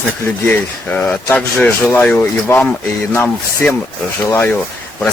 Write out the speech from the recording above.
Людей. Также желаю и вам, и нам всем желаю.